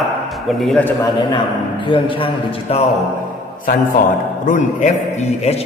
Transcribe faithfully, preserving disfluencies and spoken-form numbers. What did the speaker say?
วันนี้เราจะมาแนะนำเครื่องชั่งดิจิตอล Sunford รุ่น เอฟ อี เอช.